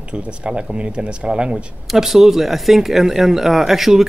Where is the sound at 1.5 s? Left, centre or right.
Centre.